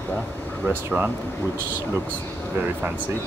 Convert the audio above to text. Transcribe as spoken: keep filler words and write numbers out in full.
Restaurant, which looks very fancy.